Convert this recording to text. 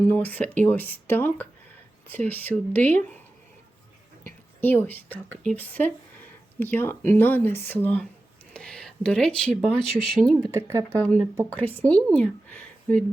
Носа і ось так. Це сюди. І ось так. І все я нанесла. До речі, бачу, що ніби таке певне покрасніння.